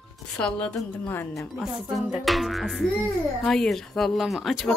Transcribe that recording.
Salladın değil mi annem? Asidini de. Asidini. Hayır, sallama. Aç bak.